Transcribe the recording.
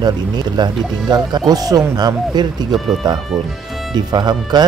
Ini telah ditinggalkan kosong hampir 30 tahun. Difahamkan.